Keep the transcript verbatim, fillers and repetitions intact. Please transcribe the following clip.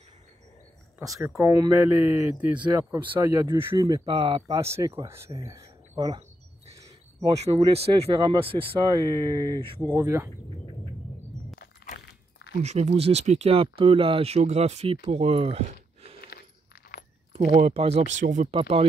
Parce que quand on met les, des herbes comme ça, il y a du jus, mais pas, pas assez, quoi. C'est, voilà. Bon, je vais vous laisser, je vais ramasser ça et je vous reviens. Donc, je vais vous expliquer un peu la géographie pour, euh, pour euh, par exemple, si on veut pas parler.